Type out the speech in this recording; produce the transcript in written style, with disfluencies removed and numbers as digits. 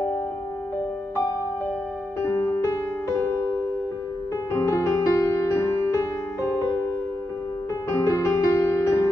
(no speech)